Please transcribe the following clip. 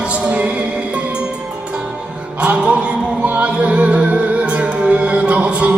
Пісні, а коли буває, то.